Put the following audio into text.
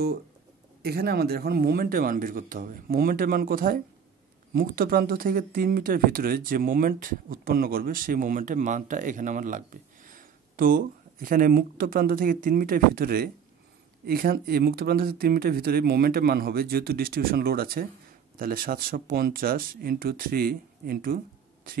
তো এখানে আমাদের এখন মোমেন্টের মান বের করতে হবে। মোমেন্টের মান কোথায়? মুক্ত প্রান্ত থেকে 3 মিটার ভিতরে যে মোমেন্ট উৎপন্ন করবে সেই মোমেন্টের মানটা এখানে আমার লাগবে। তো এখানে মুক্ত প্রান্ত থেকে 3 মিটার ভিতরে, এই মুক্ত প্রান্ত থেকে 3 মিটার ভিতরে মোমেন্টের মান হবে, যেহেতু ডিস্ট্রিবিউশন লোড আছে, তাহলে 750 ইন্টু 3 ইন্টু 3।